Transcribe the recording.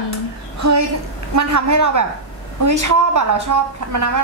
เฮ้ยมันทำให้เราแบบเฮ้ยชอบอะเราชอบมันทำให้